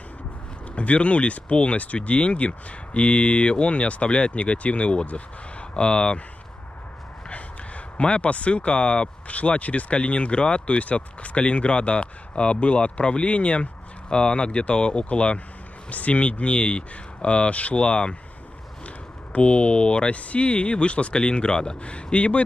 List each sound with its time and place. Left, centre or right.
0.7 s speech: left
7.2 s a sound: left
9.3 s speech: left
14.1 s speech: left
17.7 s speech: left
19.3 s speech: left